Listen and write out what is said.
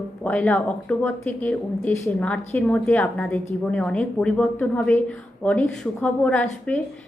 1 October থেকে 29শে মার্চের মধ্যে আপনাদের জীবনে অনেক পরিবর্তন হবে, অনেক সুখবর আসবে।